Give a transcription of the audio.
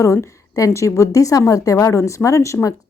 करून त्यांची बुद्धिसामर्थ्य वाढून स्मरण.